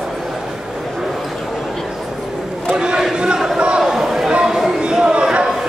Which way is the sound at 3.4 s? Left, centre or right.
Centre.